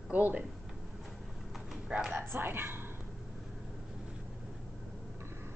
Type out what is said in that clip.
Golden. Grab that side.